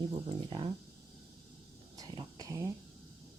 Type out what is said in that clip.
이 부분이랑 자, 이렇게.